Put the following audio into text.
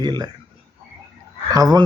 இல்லை. அவங்க.